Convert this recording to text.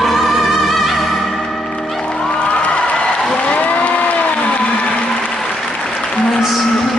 My